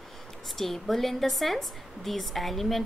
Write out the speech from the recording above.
Stable in the sense these elements